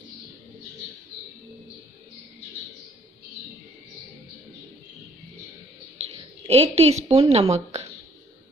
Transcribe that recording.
1 teaspoon नमक।